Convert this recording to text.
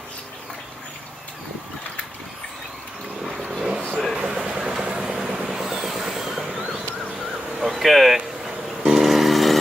Let's see. Okay.